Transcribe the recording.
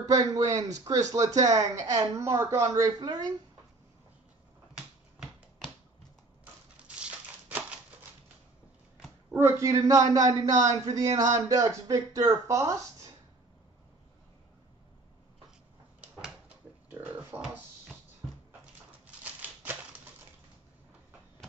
Penguins, Kris Letang and Marc-Andre Fleury. Rookie to 999 for the Anaheim Ducks, Victor Fasth. Victor Fasth.